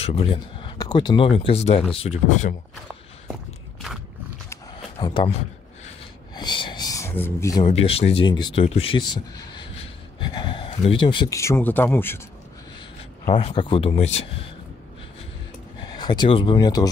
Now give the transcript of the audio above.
Блин, какое-то новенькое здание, судя по всему. А там, видимо, бешеные деньги стоит учиться. Но, видимо, все-таки чему-то там учат. А, как вы думаете? Хотелось бы мне тоже.